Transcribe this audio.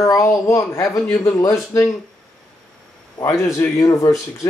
Are all one. Haven't you been listening? Why does the universe exist?